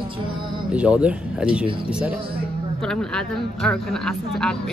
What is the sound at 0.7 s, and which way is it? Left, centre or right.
Speech, centre.